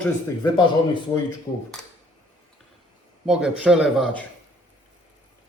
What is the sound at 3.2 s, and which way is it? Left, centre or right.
Speech, centre.